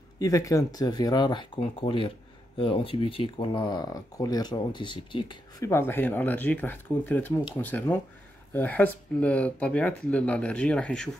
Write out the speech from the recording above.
إذا كانت virale راح يكون collyre antibiotique ولا collyre antiseptique. في بعض الأحيان allergique راح تكون traitement concernant حسب طبيعة l'allergie راح نشوف.